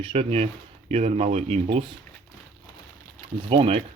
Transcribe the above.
Średnie, jeden mały imbus. Dzwonek.